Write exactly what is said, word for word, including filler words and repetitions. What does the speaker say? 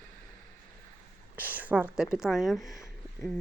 Czwarte pytanie.